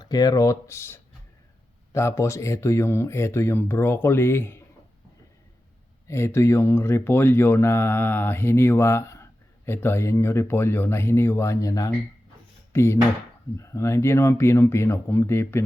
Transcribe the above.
Carrots. Tapos ito yung broccoli. Ito yung repolyo na hiniwa. Ito, ayan yung repolyo na hiniwa niya ng pino. Na hindi naman pinong-pino, kundi.